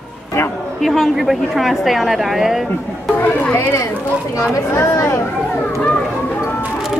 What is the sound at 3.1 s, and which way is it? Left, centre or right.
Speech, left.